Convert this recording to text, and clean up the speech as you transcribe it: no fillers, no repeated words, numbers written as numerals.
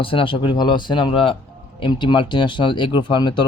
আছেন? আশা করি ভালো আছেন। আমরা MT multinational agro ফার্মের তরফ।